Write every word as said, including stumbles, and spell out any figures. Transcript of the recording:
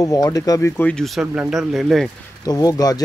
वाट का भी कोई जूसर ब्लेंडर ले लें तो वो गाजर।